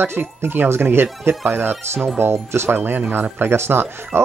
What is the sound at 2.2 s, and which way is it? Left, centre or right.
Speech, right.